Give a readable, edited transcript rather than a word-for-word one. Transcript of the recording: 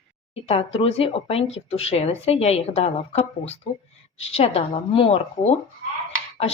І так, друзі, опеньки втушилися, я їх дала в капусту, ще дала моркву. А